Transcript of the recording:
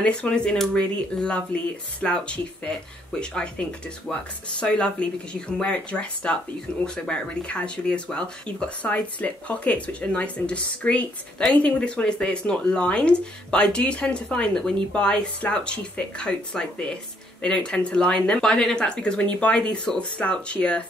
And this one is in a really lovely slouchy fit, which I think just works so lovely because you can wear it dressed up, but you can also wear it really casually as well. You've got side slip pockets, which are nice and discreet. The only thing with this one is that it's not lined, but I do tend to find that when you buy slouchy fit coats like this, they don't tend to line them. But I don't know if that's because when you buy these sort of slouchier